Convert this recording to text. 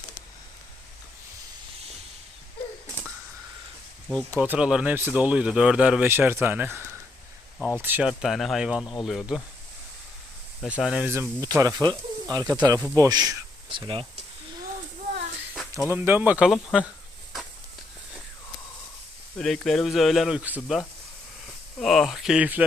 Bu kotraların hepsi doluydu. Dörder beşer tane. Altışar tane hayvan oluyordu. Meshanemizin bu tarafı, arka tarafı boş. Mesela. Oğlum dön bakalım. Ineklerimiz öğlen uykusunda. Ah keyifler.